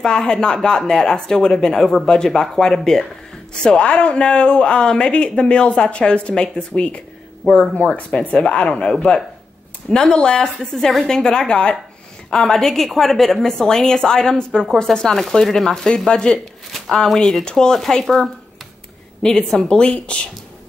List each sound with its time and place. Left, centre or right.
0.0 s speech: centre
3.6 s speech: left; by 11.1 s centre
11.1 s speech: centre
19.2 s speech: centre
19.7 s speech: left